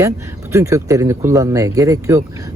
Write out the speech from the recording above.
Bütün köklerini kullanmaya gerek yok.